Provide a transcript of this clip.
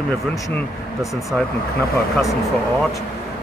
Mir wünschen, dass in Zeiten knapper Kassen vor Ort